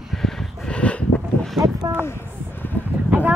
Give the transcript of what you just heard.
I promise. I